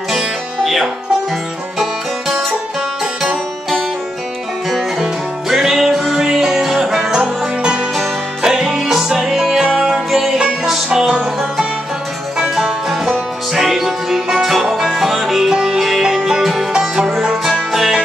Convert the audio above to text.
Yeah. We're never in a hurry. They say our gait is slow. They say that we talk funny and use words they